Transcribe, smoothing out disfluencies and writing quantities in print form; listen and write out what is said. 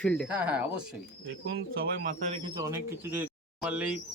ফিল্ডে। হ্যাঁ হ্যাঁ, অবশ্যই। এখন সবাই মাথায় রেখেছে অনেক কিছু, যে পারলেই।